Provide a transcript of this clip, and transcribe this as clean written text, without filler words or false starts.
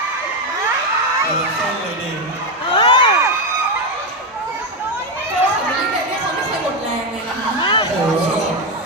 โดนเส้นเลยดิ แฟนคลับบิลลี่เบบเนี่ยเขาไม่เคยหมดแรงเลยนะคะ โอ้โห